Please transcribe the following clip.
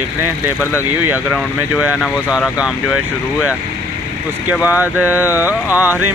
देख लें लेबर लगी हुई है ग्राउंड में जो है ना, वो सारा काम जो है शुरू है। उसके बाद आखिरी।